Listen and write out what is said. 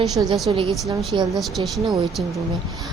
সোজা চলে গেছিলাম শিয়ালদা স্টেশনে ওয়েটিং রুমে।